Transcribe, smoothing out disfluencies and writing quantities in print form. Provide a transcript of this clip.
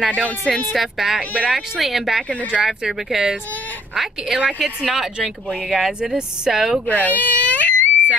I don't send stuff back, but I actually am back in the drive-thru because it's not drinkable, you guys. It is so gross.